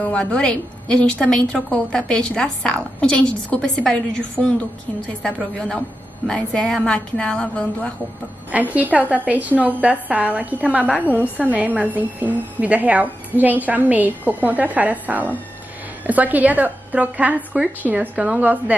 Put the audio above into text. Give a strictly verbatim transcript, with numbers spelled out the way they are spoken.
Eu adorei. E a gente também trocou o tapete da sala. Gente, desculpa esse barulho de fundo, que não sei se dá pra ouvir ou não, mas é a máquina lavando a roupa. Aqui tá o tapete novo da sala. Aqui tá uma bagunça, né? Mas enfim, vida real. Gente, eu amei. Ficou com outra cara a sala. Eu só queria trocar as cortinas, porque eu não gosto delas.